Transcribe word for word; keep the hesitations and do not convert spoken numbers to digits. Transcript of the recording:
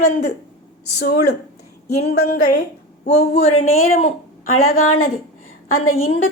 வந்து சூழும். இன்பங்கள் ஒவ்வொரு நேரமும் அழகானது. அந்த இன்ப.